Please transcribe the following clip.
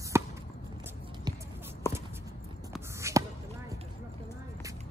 Let's rock the line. Let's rock the line.